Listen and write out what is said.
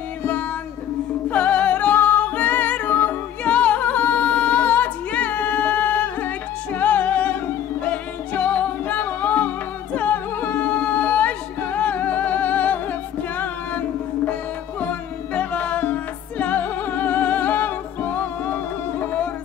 پیوند فراق رویت یک چند به جانم آتش افکن، بکن به وصلم.